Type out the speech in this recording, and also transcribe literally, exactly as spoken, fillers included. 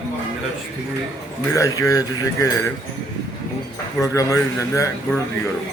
Miraç T V. Miraç T V'ye teşekkür ederim. Bu programları yüzünden de gurur duyuyorum.